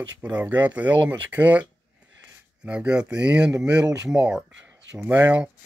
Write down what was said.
But I've got the elements cut and I've got the end, the middles marked. So now